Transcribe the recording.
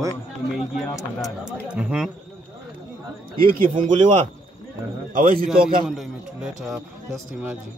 Imeingia hapa ndani. Hii ikifunguliwa hawezi toka. Ndo imetuleta hapa. Just imagine.